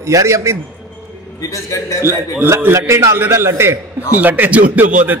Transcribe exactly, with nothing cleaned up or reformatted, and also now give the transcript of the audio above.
यार ये अपनी ल, लटे डाल देता, लटे लटे झूठ डुबो देता।